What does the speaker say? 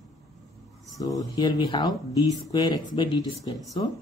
So here we have d square x by dt square. So